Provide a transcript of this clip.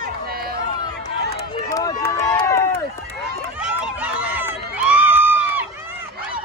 No.